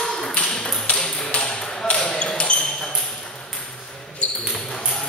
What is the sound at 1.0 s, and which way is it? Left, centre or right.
Ping, left.